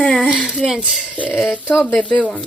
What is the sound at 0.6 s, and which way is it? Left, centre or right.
Speech, centre.